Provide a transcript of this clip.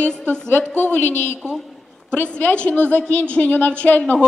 Святкову лінійку, присвячену закінченню навчального